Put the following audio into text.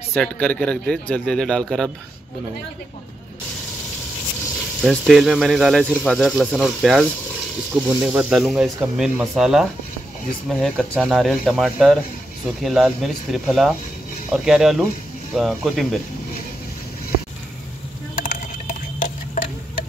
Set करके रख दे, जल्दी जल्दी डालकर अब बनाऊंगा। फ्रेंड्स तेल में मैंने डाला है सिर्फ अदरक लहसुन और प्याज। इसको भूनने के बाद डालूंगा इसका मेन मसाला, जिसमें है कच्चा नारियल, टमाटर, सूखी लाल मिर्च, त्रिफला और क्या रे आलू, कोथिंबीर।